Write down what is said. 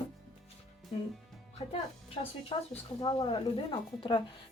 Хоча час від часу сказала людина, котра.